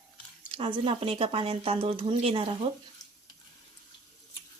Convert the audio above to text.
अजून आपण एका पाण्यात तांदूळ धुवून घेणार आहोत.